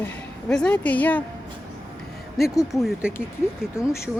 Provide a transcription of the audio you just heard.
Ви знаєте, я не купую такі квіти, тому що